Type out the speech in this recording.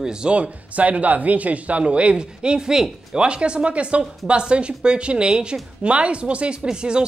Resolve, sair do DaVinci e editar no Avid, enfim, eu acho que essa é uma questão bastante pertinente, mas vocês precisam